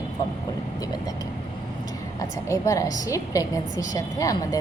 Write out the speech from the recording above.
Inform করে দিবেন তাকে। আচ্ছা, এবার আসি প্রেগনেন্সির সাথে আমাদের।